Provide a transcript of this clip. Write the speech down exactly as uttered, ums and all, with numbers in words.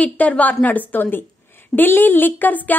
Twitter war నడుస్తోంది. Delhi liquor scam.